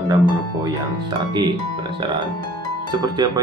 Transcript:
Monopo yang sakit. Penasaran seperti apa?